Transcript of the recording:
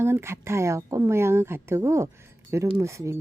같아요. 꽃 모양은 같고 이런 모습입니다.